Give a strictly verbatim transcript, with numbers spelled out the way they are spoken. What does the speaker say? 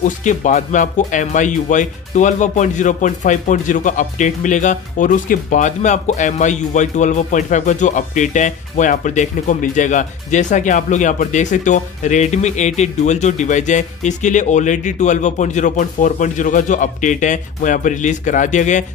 उसके बाद में आपको M I U I twelve point zero point five point zero का अपडेट मिलेगा और उसके बाद में आपको M I U I twelve point five का जो अपडेट है वो यहाँ पर देखने को मिल जाएगा। जैसा कि आप लोग यहाँ पर देख सकते हो Redmi eight A dual जो डिवाइस है इसके लिए already twelve point zero point four point zero का जो अपडेट है वो यहाँ पर रिलीज करा दिया गया है।